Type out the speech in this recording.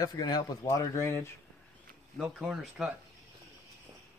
Definitely going to help with water drainage. No corners cut.